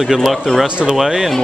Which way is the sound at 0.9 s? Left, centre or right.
Centre.